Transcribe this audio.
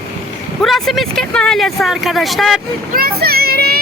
Burası Misket Mahallesi arkadaşlar. Burası.